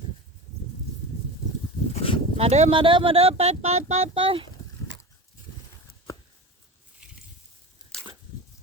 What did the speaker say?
มาเด้อ มาเด้อ มาเด้อ ไป ไป ไป ไป